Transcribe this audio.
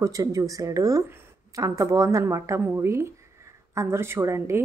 కూర్చొని చూశాడు. అంత బాగుందన్నమాట మూవీ. అందరూ చూడండి.